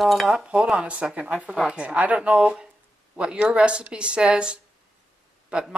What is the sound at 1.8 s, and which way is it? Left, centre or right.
Speech, right.